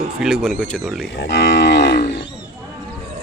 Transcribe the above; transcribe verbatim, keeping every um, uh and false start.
ఫీల్డ్కి పనికి వచ్చేది వాళ్ళు.